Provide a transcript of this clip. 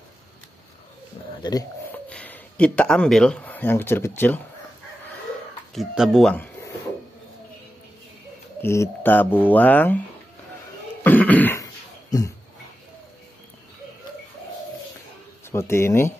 Nah, jadi kita ambil yang kecil-kecil, kita buang. Kita buang. Seperti ini.